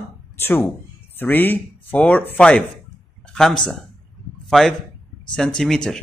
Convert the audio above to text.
2 3 4 5، 5، 5 سنتيمتر.